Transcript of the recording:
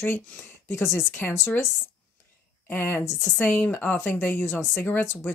Because it's cancerous. And it's the same thing they use on cigarettes, which